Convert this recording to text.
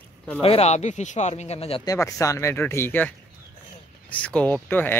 अगर आप भी फिश फार्मिंग करना चाहते हैं पाकिस्तान में तो ठीक है, स्कोप तो है।